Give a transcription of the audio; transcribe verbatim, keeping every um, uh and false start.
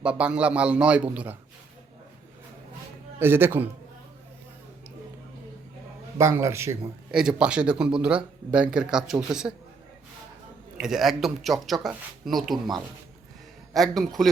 বা বাংলা মাল নয় বন্ধুরা। এই যে দেখুন বাংলার সিংহ। এই যে পাশে দেখুন বন্ধুরা, ব্যাংকের কাজ চলতেছে। এই যে একদম চকচকা নতুন মাল, একদম খুলে।